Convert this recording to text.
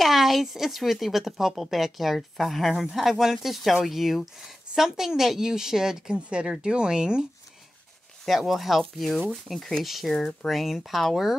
Guys, it's Ruthie with the Pople Backyard Farm. I wanted to show you something that you should consider doing that will help you increase your brain power.